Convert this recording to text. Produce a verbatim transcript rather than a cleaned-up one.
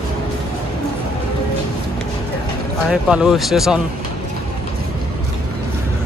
আহি পালোঁ ষ্টেচন।